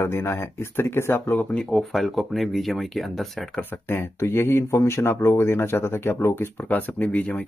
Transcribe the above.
देना है। इस तरीके से आप लोग अपनी ऑफ फाइल को अपने BGMI के अंदर सेट कर सकते हैं। तो यही इन्फॉर्मेशन आप लोगों को देना चाहता था कि आप लोग किस प्रकार से अपनी BGMI।